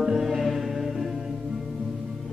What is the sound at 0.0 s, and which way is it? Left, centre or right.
Mantra, centre.